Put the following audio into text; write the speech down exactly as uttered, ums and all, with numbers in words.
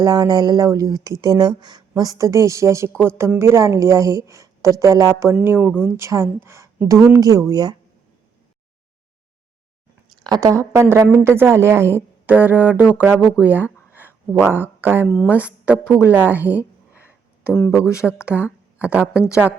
आणायला लावली होती. त्यानं मस्त देशी अशी कोथिंबीर आणली आहे, तर त्याला आपण निवडून छान धुवून घेऊया. आता पंधरा मिनटं झाले आहेत, तर ढोकळा बघूया. वा, काय मस्त फुगला आहे, तुम्ही बघू शकता. आता आपण चाक.